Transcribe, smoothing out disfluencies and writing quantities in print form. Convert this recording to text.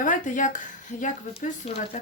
Давайте як виписувала, так.